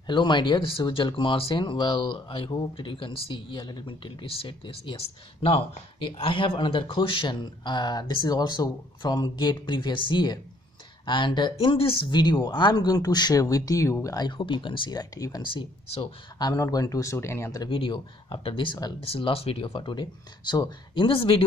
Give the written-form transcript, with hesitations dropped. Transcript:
Hello my dear, this is Ujjal Kumar Sen. Well, I hope that you can see. Yeah, let me reset this. Yes. Now I have another question. This is also from GATE previous year, and in this video I'm going to share with you. I hope you can see, right? You can see. So I'm not going to shoot any other video after this. Well, this is last video for today. So in this video